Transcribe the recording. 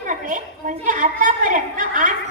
मध्ये म्हणजे आतापर्यंत 8.